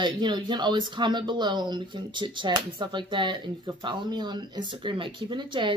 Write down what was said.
You know, you can always comment below and we can chit chat and stuff like that. And you can follow me on Instagram @keepingitjazzy.